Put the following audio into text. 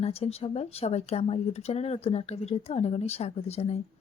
আছেন সবাই? সবাইকে আমার ইউটিউব চ্যানেলে নতুন একটা ভিডিওতে অনেক অনেক স্বাগত জানাই।